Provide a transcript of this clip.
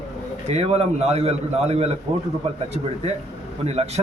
కేవలం 4,000 కోట్ల రూపాయలు ఖర్చు పెడితే కొన్ని లక్షల.